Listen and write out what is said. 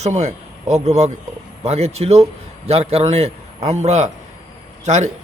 সময় অগ্রভাগে ছিল, যার কারণে আমরা চার।